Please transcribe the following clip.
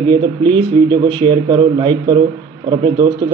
लगी है तो प्लीज़ वीडियो को शेयर करो, लाइक करो और अपने दोस्तों।